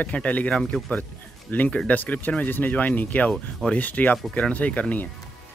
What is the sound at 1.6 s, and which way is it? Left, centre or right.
Speech, left.